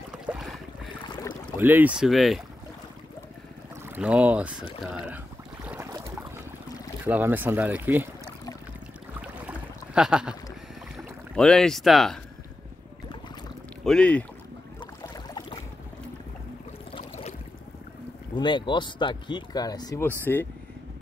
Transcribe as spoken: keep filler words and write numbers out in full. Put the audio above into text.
Olha isso, velho. Nossa, cara. Deixa eu lavar minha sandália aqui. Olha onde a gente tá. Olha aí. O negócio tá aqui, cara. Se você